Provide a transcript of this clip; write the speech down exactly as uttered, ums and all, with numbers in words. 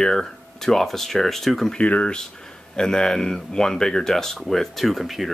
Here, two office chairs, two computers, and then one bigger desk with two computers.